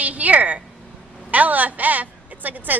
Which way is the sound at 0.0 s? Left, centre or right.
Right.